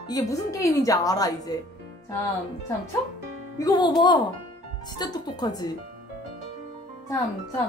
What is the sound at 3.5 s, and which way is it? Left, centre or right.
Speech, centre.